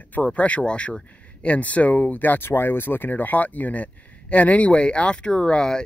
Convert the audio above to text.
for a pressure washer. And so that's why I was looking at a hot unit. And anyway, after